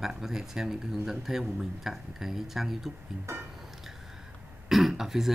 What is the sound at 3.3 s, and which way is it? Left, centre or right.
Speech, right.